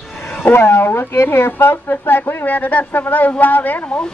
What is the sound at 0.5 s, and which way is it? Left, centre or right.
Speech, left.